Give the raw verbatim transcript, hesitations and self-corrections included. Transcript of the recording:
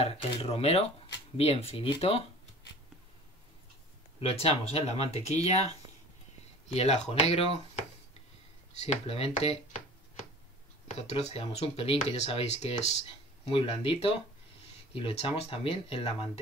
El romero bien finito, lo echamos en la mantequilla y el ajo negro simplemente lo troceamos un pelín, que ya sabéis que es muy blandito, y lo echamos también en la mantequilla.